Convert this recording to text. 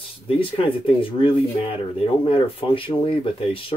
These kinds of things really matter. They don't matter functionally, but they